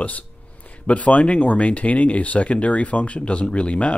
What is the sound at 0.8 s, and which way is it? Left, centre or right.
Speech, left.